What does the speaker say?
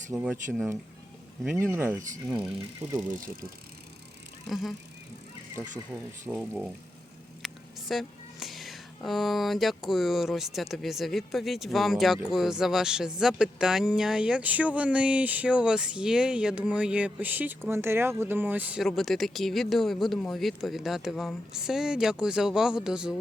Словаччина мені нравится, ну, подобається тут. Так що слава Богу. Все. Дякую, Ростя, тобі за відповідь. Вам І вам дякую. дякую За ваші запитання. Якщо вони ще у вас є, я думаю, є, пишіть в коментарях, будемо ось робити такі відео і будемо відповідати вам. Все, дякую за увагу. До зустрічі.